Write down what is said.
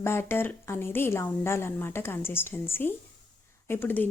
Batter అనేది ఇలా ఉండాలన్నమాట కన్సిస్టెన్సీ. ఇప్పుడు దీన్ని